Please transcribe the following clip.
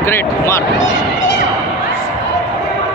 Great mark.